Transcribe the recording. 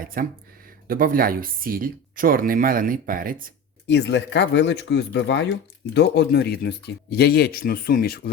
Яйця. Добавляю сіль, чорний мелений перець і злегка вилочкою збиваю до однорідності. Яєчну суміш.